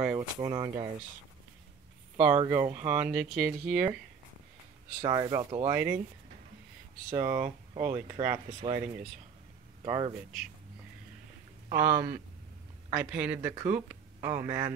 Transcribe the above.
Alright, what's going on, guys? Fargo Honda Kid here. Sorry about the lighting. So, holy crap, this lighting is garbage. I painted the coupe. Oh man,